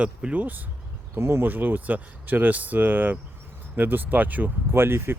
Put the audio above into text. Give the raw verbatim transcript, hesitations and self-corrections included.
Плюс, тому, можливо, це через е, недостачу кваліфікації.